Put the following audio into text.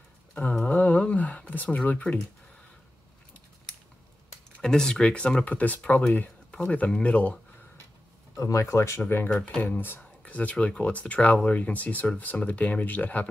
But this one's really pretty. And this is great because I'm going to put this probably at the middle of my collection of Vanguard pins, because that's really cool. It's the Traveler. You can see sort of some of the damage that happened.